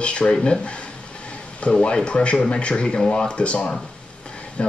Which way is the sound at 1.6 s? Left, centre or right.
Left.